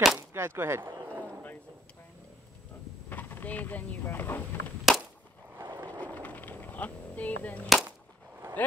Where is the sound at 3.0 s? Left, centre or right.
Left.